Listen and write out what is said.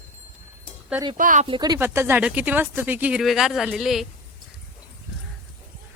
तर हे पहा, आपले कढीपत्ता झाडं किती मस्तपैकी हिरवेगार झालेले.